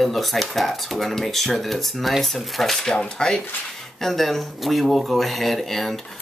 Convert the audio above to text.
It looks like that. We're going to make sure that it's nice and pressed down tight, and then we will go ahead and